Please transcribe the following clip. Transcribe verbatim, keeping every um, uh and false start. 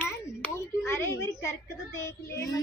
बोल क्यों? अरे एक बार करके तो देख ले।